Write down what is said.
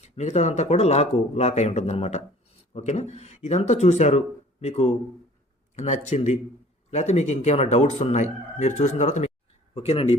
మిగతాదంతా కూడా లాక్ అయి ఉంటుంది అనమాట. ఓకేనా? ఇదంతా చూశారు, మీకు నచ్చింది, లేకపోతే మీకు ఇంకేమైనా డౌట్స్ ఉన్నాయి మీరు చూసిన తర్వాత. ఓకేనండి.